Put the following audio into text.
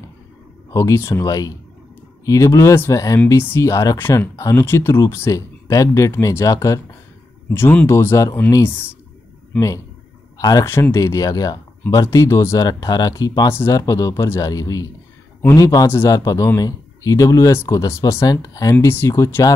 होगी सुनवाई। EWS व MBC आरक्षण अनुचित रूप से बैकडेट में जाकर जून 2019 में आरक्षण दे दिया गया। भर्ती 2018 की 5000 पदों पर जारी हुई। उन्हीं 5000 पदों में EWS को 10%, MBC को 4।